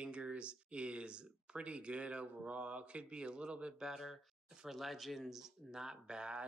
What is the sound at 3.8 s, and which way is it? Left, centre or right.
Speech, centre.